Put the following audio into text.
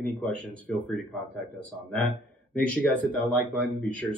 Any questions, feel free to contact us on that. Make sure you guys hit that like button. Be sure to